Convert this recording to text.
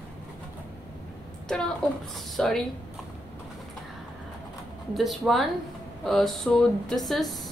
Ta-da! Oops, sorry. This one. So this is